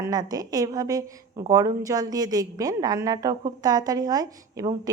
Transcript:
রান্নাতে এইভাবে গরম জল দিয়ে দেখবেন রান্নাটাও খুব তাড়াতাড়ি হয় এবং।